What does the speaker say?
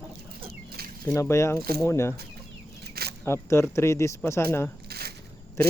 Pinabayaan ko muna. After 3 days pa sana. 3.